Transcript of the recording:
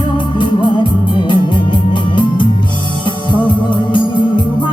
여기 왔네. 저 멀리.